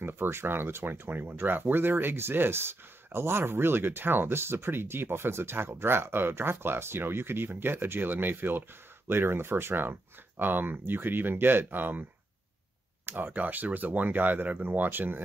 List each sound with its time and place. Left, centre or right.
0.0 s speech: right
13.1 s speech: right